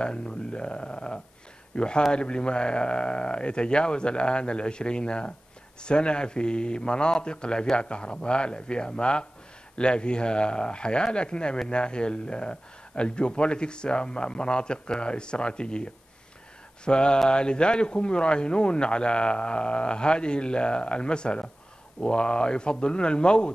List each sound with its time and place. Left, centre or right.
0.0 s speech: left